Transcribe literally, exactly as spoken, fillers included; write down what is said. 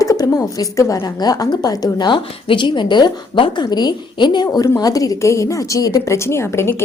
அதுக்கப்புறமா ஆஃபீஸ்க்கு வராங்க. அங்கே பார்த்தோன்னா விஜய் வந்து, வா காவிரி, என்ன ஒரு மாதிரி இருக்கு, என்ன ஆச்சு, எது பிரச்சனை அப்படின்னு.